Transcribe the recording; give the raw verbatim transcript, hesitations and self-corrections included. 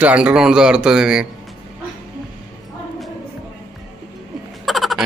Under గ్రౌండ్తో ఆడుతుంది.